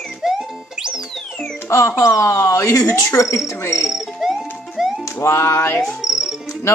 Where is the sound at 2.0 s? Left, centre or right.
Left.